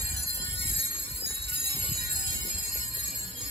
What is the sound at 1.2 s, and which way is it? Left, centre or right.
Jingle bell, right.